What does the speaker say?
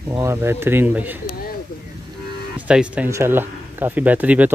वाह बेहतरीन भाई, आहिस्ता आहिस्ता इंशाल्लाह काफ़ी बेहतरी पे। तो।